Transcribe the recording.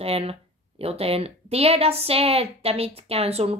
Joten tiedä se, että mitkään sun